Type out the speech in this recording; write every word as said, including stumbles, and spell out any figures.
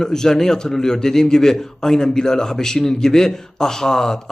Üzerine yatırılıyor. Dediğim gibi aynen Bilal-i Habeşi'nin gibi ahad.